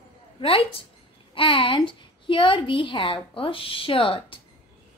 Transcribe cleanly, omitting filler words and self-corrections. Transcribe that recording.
Right? And here we have a shirt.